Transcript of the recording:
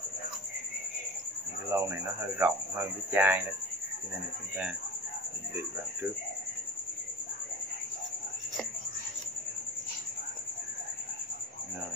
Cái lon này nó hơi rộng hơn cái chai đó, cho nên là chúng ta định vị vào trước. Rồi.